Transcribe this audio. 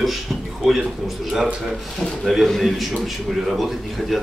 Не ходят, потому что жарко, наверное, или еще почему, или работать не хотят.